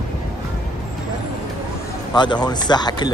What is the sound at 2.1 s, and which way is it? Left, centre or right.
Speech, centre.